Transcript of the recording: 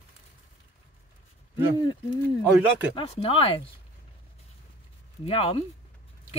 Yeah. Oh, you like it? That's nice. Yum.